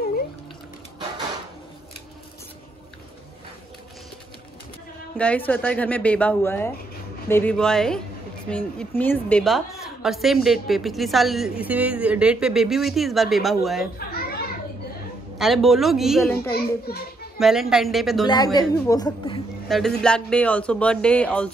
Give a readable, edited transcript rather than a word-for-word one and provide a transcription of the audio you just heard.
Guys, Shweta के घर में बेबा हुआ है, baby boy, it means बेबा। और सेम डेट पे, पिछले साल इसी डेट पे बेबी हुई थी, इस बार बेबा हुआ है। अरे बोलोगी? वैलेंटाइन डे पे, वैलेंटाइन डे पे दोनों हुए हैं। ब्लैक डे भी बोल सकते हैं। That is black day also, birthday also.